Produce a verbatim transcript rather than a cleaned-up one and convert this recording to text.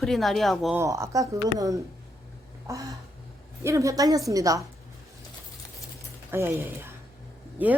프리나리하고 아까 그거는 아, 이름 헷갈렸습니다. 아야야야. 얘.